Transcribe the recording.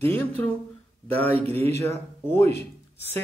Dentro da igreja hoje.